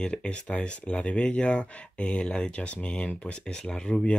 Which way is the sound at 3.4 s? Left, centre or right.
Centre.